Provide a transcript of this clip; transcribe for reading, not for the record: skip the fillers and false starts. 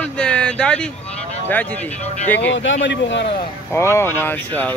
دا دي، دا چې دي دیکھیں۔ دا ملی بخارا۔ او ماشاءالله۔